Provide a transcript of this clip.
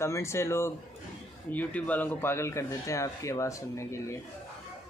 Comment से लोग YouTube वालों को पागल कर देते हैं आपकी आवाज़ सुनने के लिए।